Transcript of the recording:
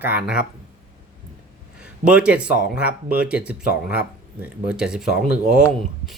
การนะครับ เบอร์72ครับ เบอร์72ครับเบอร์72หนึ่งองค์